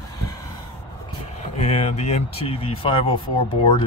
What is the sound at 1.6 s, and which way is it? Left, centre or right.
Speech, centre.